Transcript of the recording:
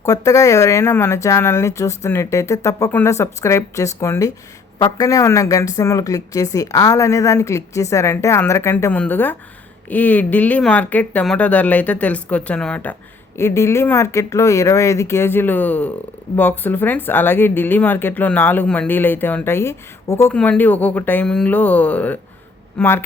కొత్తగా ఎవరైనా మన ఛానల్ని చూస్తున్నట్టయితే తప్పకుండా సబ్స్క్రైబ్ చేసుకోండి. పక్కనే ఉన్న గంట సింబల్ క్లిక్ చేసి ఆల్ అనే దాన్ని క్లిక్ చేశారంటే అందరికంటే ముందుగా ఈ ఢిల్లీ మార్కెట్ టమోటా ధరలు అయితే తెలుసుకోవచ్చు అనమాట. ఈ ఢిల్లీ మార్కెట్లో 25 కేజీలు బాక్సులు ఫ్రెండ్స్. అలాగే ఢిల్లీ మార్కెట్లో 4 మండీలు అయితే ఉంటాయి. ఒక్కొక్క మండి ఒక్కొక్క టైమింగ్లో మార్కెట్.